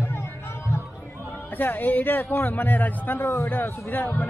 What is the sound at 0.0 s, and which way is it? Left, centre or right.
Music, left.